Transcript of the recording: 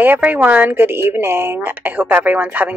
Hey everyone, good evening. I hope everyone's having